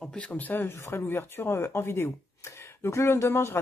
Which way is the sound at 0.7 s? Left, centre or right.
Left.